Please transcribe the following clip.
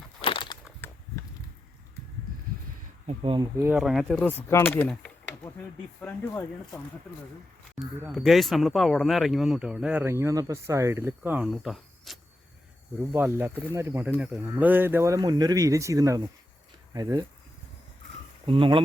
അപ്പോൾ നമുക്ക് ഇറങ്ങാൻ റിസ്ക്കാണ് ചെയ്യാനെ. അപ്പോൾ ഡിഫറെൻറ്റ് വഴിയാണ് തന്നിട്ടുള്ളത്. അപ്പോൾ ഗൈസ്, നമ്മളിപ്പോൾ അവിടെ നിന്ന് ഇറങ്ങി വന്നു കേട്ടോ. അവിടെ ഇറങ്ങി വന്നപ്പോൾ സൈഡിൽ കാണും കേട്ടോ, ഒരു വല്ലാത്തൊരു നരിമട തന്നെ കേട്ടോ. നമ്മൾ ഇതേപോലെ മുന്നൊരു വീഡിയോ ചെയ്തിട്ടുണ്ടായിരുന്നു, അതായത് കുന്നംകുളം.